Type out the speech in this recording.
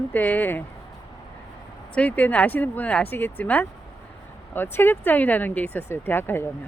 때 저희 때는 아시는 분은 아시겠지만 체력장이라는 게 있었어요. 대학 가려면.